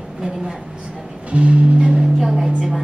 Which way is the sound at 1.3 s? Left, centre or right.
Right.